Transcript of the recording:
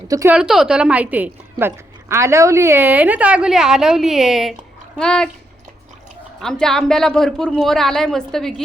तो खेळतो, त्याला माहिती आहे. बघ, आलवली आहे ना तागुली, आलवली आहे. मग आमच्या आंब्याला भरपूर मोर आलाय मस्तपैकी.